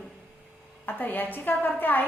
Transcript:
आता याचिकाकर्त्या.